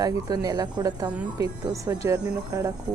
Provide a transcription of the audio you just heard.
ಆಗಿತ್ತು, ನೆಲ ಕೂಡ ತಂಪಿತ್ತು. ಸೊ ಜರ್ನಿನೂ ಕೂಡ.